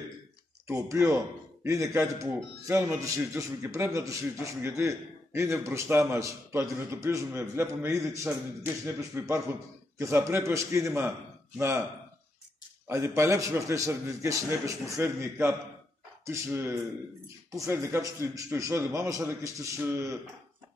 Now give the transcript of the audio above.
Το οποίο είναι κάτι που θέλουμε να το συζητήσουμε και πρέπει να το συζητήσουμε, γιατί είναι μπροστά μας, το αντιμετωπίζουμε, βλέπουμε ήδη τις αρνητικές συνέπειες που υπάρχουν και θα πρέπει ως κίνημα να αντιπαλέψουμε αυτές τις αρνητικές συνέπειες που φέρνει η ΚΑΠ, στο εισόδημά μας, αλλά και στις